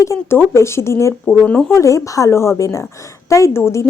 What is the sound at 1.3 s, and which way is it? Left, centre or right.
Speech, centre.